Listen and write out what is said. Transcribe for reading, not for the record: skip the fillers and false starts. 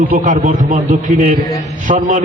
উপকার বর্ধমান দক্ষিণের সম্মান।